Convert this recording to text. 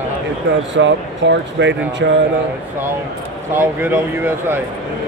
It's not some parts made in China. It's all good old USA.